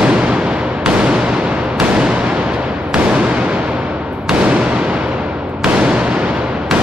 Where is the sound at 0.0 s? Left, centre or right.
Right.